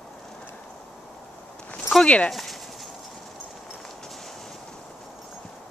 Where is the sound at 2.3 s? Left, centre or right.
Centre.